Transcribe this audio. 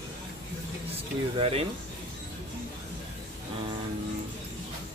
Squeeze that in.